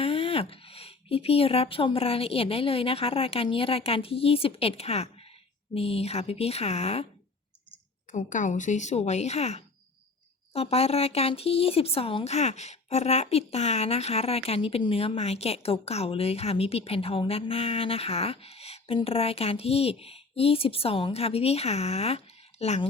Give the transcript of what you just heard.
ากๆ พี่ๆรับชมรายละเอียดได้เลยนะคะ รายการนี้รายการที่ 21 ค่ะ นี่ค่ะพี่ๆค่ะ เก่าๆสวยๆค่ะ ต่อไปรายการที่ 22 ค่ะ พระปิดตานะคะ รายการนี้เป็นเนื้อไม้แกะเก่าๆเลยค่ะ มีปิดแผ่นทองด้านหน้านะคะ เป็นรายการที่ 22 ค่ะพี่ๆค่ะ หลัง